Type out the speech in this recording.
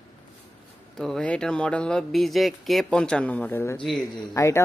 তো ভাই, এটার মডেল হলো BJK55 model. জি জি। আর এটা